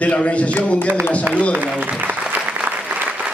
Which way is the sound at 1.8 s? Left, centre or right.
Right.